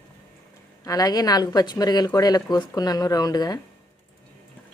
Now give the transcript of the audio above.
అలాగే 4 పచ్చిమిరకాయలు కూడా ఇలా కోసుకున్నాను రౌండ్గా.